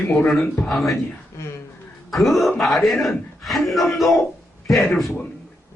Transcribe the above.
모르는 방언이야. 그 말에는 한 놈도 대들 수가 없는 거야.